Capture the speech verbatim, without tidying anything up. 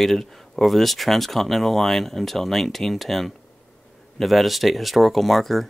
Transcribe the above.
Over this transcontinental line until nineteen ten. Nevada State Historical Marker.